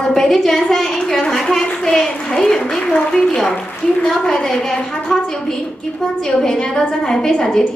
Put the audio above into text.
俾啲掌聲 Angel 同阿 Ken 先。睇完呢個 video，見到佢哋嘅拍拖照片、結婚照片咧，都真係非常之。